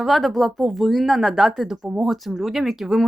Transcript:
Влада була повинна надати допомогу цим людям, які вимушені.